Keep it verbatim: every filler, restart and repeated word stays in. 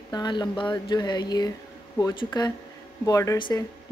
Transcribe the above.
इतना लंबा जो है ये हो चुका है बॉर्डर से।